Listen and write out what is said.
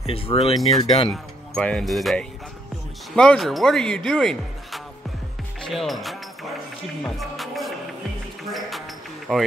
Is really near done by the end of the day. Moser, what are you doing? Chilling. Keeping my... Oh.